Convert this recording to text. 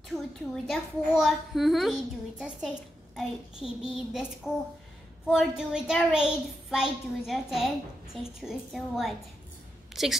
2 2 the 4, 3 2 the 6, I keep the score. 4 2 the 8, 5 2 the 10, 6 2 the 1. 6.